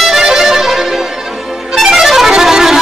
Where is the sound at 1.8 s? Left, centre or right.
Centre.